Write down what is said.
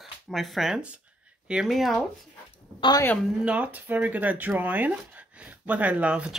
My friends, hear me out. I am not very good at drawing, but I love